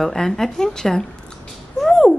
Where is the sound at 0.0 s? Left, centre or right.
Centre.